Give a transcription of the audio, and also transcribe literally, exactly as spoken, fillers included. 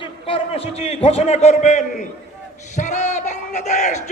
কর্মসূচি ঘোষণা করবেন। সারা বাংলাদেশ।